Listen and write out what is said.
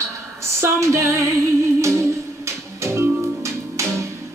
Someday.